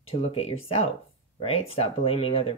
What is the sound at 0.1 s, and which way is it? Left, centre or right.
Speech, left.